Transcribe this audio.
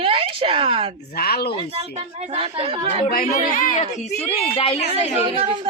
এই স্বাদ। জাল হইছে। বোম্বাই মরিচ দিয়ে খিচুড়ি ডাইলে।